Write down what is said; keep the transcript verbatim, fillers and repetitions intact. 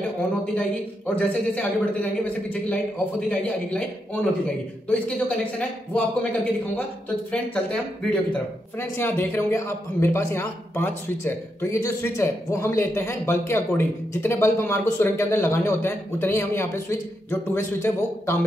On होती जाएगी और जैसे जैसे आगे बढ़ते जाएंगे वैसे पीछे की लाइट ऑफ होती जाएगी, आगे की लाइट ऑन होती जाएगी। तो इसके जो कनेक्शन है वो आपको मैं करके दिखाऊंगा। तो फ्रेंड चलते हैं हम वीडियो की तरफ। फ्रेंड्स यहाँ देख रहे होंगे आप, मेरे पास यहाँ पांच स्विच है। तो ये जो स्विच है वो हम लेते हैं बल्ब के अकॉर्डिंग। जितने बल्ब हमारे को सुरंग के अंदर लगाने होते हैं उतने ही हम यहाँ पे स्विच, जो two way switch है वो काम।